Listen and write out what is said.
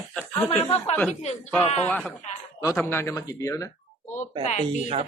เอามาเพราะความคิดถึง เพราะว่าเราทำงานกันมากี่ปีแล้วนะ โอ้ 8 ปีครับ